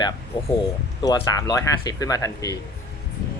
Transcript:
แบบโอ้โห ตัว 350 ขึ้นมาทันที